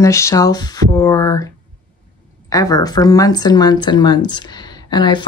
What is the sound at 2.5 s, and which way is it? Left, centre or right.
Speech, centre.